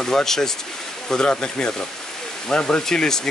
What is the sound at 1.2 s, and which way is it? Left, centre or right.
Speech, left.